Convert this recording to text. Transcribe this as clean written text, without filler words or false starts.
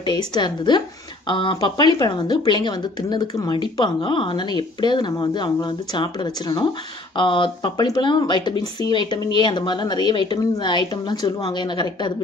டேஸ்ட்டாக இருந்தது. பப்பாளி பழம் வந்து பிள்ளைங்க வந்து தின்னதுக்கு மடிப்பாங்க. அதனால் எப்படியாவது நம்ம வந்து அவங்கள வந்து சாப்பிட வச்சிடணும். பப்பாளி பழம் vitamin C, vitamin A அந்த மாதிரிலாம் நிறைய வைட்டமின் ஐட்டம்லாம் சொல்லுவாங்க. எனக்கு கரெக்டாக அது.